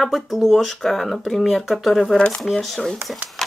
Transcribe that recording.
Быть ложка, например, которой вы размешиваете.